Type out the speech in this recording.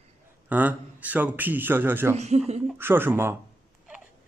啊，笑个屁，笑笑笑，笑什么？